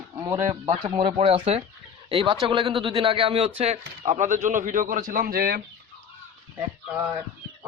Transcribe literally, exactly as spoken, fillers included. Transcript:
মরে বাচ্চা মরে পড়ে আছে। এই বাচ্চাগুলো কিন্তু দুদিন আগে আমি হচ্ছে আপনাদের জন্য ভিডিও করেছিলাম যে একটা।